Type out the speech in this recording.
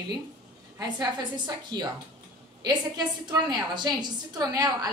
Aí você vai fazer isso aqui, ó. Esse aqui é citronela. Gente, citronela,